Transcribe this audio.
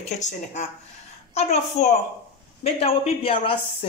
Kitchen ha. Adɔfoɔ, meda obi biara ase.